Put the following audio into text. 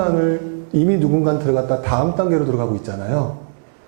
이미 누군가 들어갔다 다음 단계로 들어가고 있잖아요.